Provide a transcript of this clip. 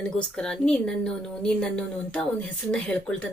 ನನಗೋಸ್ಕರ, ನೀನ್ ನನ್ನೋನು, ನೀನ್ ನನ್ನೋನು ಅಂತ ಅವನ ಹೆಸರನ್ನ ಹೇಳ್ಕೊಳ್ತಾನೆ.